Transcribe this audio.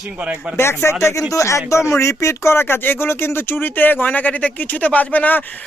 Back সাইডটা কিন্তু একদম রিপিট করা কাজ। এগুলো কিন্তু চুরিতে গয়নাগাটিতে কিছুতে বাজবে না।